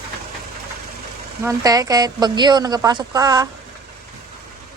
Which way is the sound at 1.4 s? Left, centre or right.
Centre.